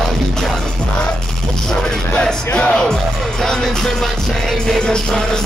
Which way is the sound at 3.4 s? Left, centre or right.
Centre.